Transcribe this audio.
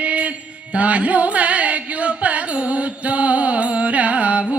തനുമയ്ക്കു പകുത്തോരാവു.